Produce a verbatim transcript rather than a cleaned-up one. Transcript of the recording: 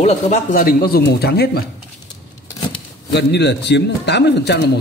Là các bác gia đình bác dùng màu trắng hết mà, gần như là chiếm tám mươi phần trăm là màu.